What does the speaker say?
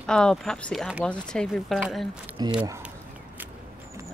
Oh, perhaps that was a TV we got out then. Yeah.